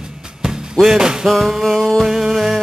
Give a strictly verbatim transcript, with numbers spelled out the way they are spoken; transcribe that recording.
With the thunder.